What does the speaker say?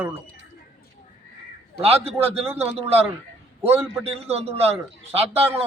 விளாத்திக்குளத்திலிருந்து வந்துள்ளார்கள், கோவில்பட்டியிலிருந்து வந்துள்ளார்கள், Sathankulam.